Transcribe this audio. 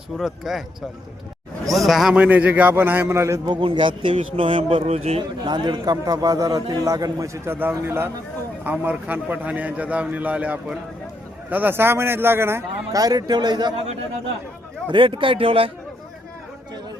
सुरत काय? चालतंय, ठीक. 6 महिन्याचे गाभण आहे म्हणाले, बघून घ्या. 23 नोव्हेंबर रोजी नांदेड कामठा बाजारातील लागण म्हशीच्या दावणीला अमर खान पठाण यांच्या दावणीला आले आपण. दादा, 6 महिन्यात लागण आहे. काय रेट ठेवला हिचा? रेट काय ठेवलाय?